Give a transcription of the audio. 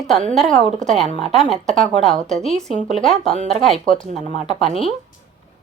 తొందరగా ఉడుకుతాయి అన్నమాట, మెత్తగా కూడా అవుతుంది, సింపుల్గా తొందరగా అయిపోతుంది అన్నమాట పని.